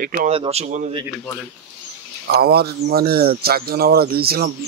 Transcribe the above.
একটু আমাদের দর্শক বন্ধুদের যদি বলেন। আমার মানে চারজন আমরা গিয়েছিলাম।